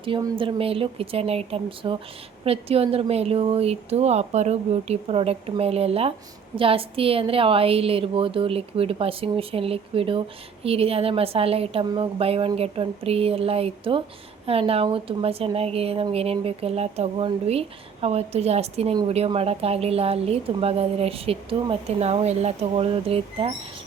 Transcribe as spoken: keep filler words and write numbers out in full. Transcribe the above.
ಪ್ರತಿಯೊಂದ್ರ ಮೇಲೂ kitchen items ಪ್ರತಿಯೊಂದ್ರ ಮೇಲೂ ಇತ್ತು offer. Beauty product ಮೇಲೆಲ್ಲ ಜಾಸ್ತಿ ಅಂದರೆ ಆಯಿಲ್ ಇರ್ಬೋದು, liquid, washing machine liquid, ಈ ರೀತಿ ಅಂದರೆ ಮಸಾಲೆ item buy one get one free ಎಲ್ಲ ಇತ್ತು. ನಾವು ತುಂಬ ಚೆನ್ನಾಗಿ ನಮ್ಗೆ ಏನೇನು ಬೇಕು ಎಲ್ಲ ತೊಗೊಂಡ್ವಿ. ಅವತ್ತು ಜಾಸ್ತಿ ನಂಗೆ ವಿಡಿಯೋ ಮಾಡೋಕ್ಕಾಗಲಿಲ್ಲ, ಅಲ್ಲಿ ತುಂಬ ರಶ್ ಇತ್ತು. ಮತ್ತು ನಾವು ಎಲ್ಲ ತೊಗೊಳ್ಳೋದ್ರಿಂದ.